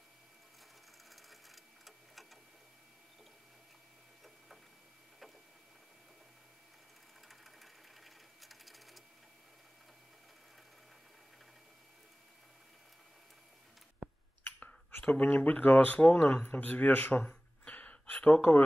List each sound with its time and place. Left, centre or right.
1.1 s sewing machine: centre
7.2 s sewing machine: centre
15.0 s speech: left
17.2 s a sound: centre